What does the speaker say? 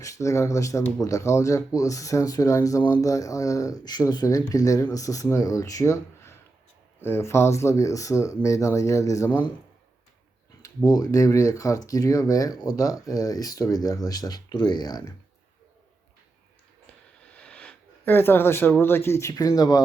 Yapıştırdık arkadaşlar, bu burada kalacak. Bu ısı sensörü aynı zamanda şöyle söyleyeyim, pillerin ısısını ölçüyor. Fazla bir ısı meydana geldiği zaman bu devreye kart giriyor ve o da istop ediyor arkadaşlar. Duruyor yani. Evet arkadaşlar, buradaki iki pilin de